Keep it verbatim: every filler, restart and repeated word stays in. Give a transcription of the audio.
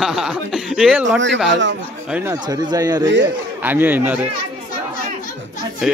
ए लट्टी भाइ होइन, छोरी चाहिँ यहाँ रे, हामी होइन रे।